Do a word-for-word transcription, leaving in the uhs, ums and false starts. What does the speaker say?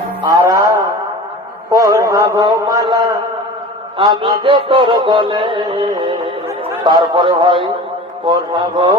আরা পড়াবো মালা আমি যে তোর গলে। তারপরে ভাই পড়াবো।